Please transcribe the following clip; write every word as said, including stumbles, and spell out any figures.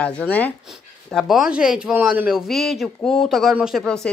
Né? Tá bom, gente? Vão lá no meu vídeo, curto. Agora eu mostrei pra vocês.